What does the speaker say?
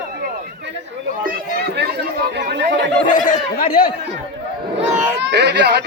এই যে।